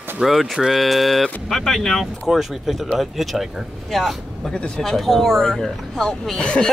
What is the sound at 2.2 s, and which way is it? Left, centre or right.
Speech, centre.